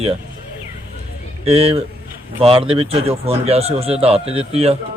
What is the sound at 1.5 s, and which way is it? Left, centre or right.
Speech, centre.